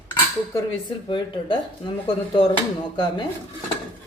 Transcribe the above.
Cooker whistle പോയിട്ടുണ്ട്. നമുക്കൊന്ന് തുറന്ന് നോക്കാമേ.